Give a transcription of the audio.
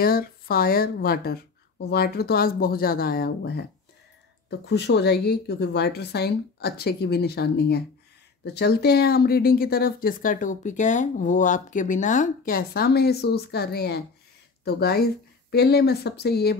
Air, fire, water. Water तो आज बहुत ज़्यादा आया हुआ है, तो खुश हो जाइए क्योंकि वाटर साइन अच्छे की भी निशानी है। तो चलते हैं हम रीडिंग की तरफ, जिसका टॉपिक है वो आपके बिना कैसा महसूस कर रहे हैं। तो गाइस, पहले मैं सबसे ये